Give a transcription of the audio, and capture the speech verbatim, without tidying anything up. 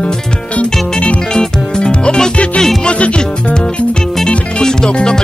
Omosiki, Mosiki. Siki Mosito kutoka.